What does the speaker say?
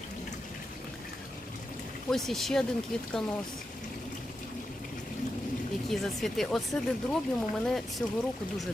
Ось іще один квітконос, який зацвіте. Оце дендробіум у мене цього року дуже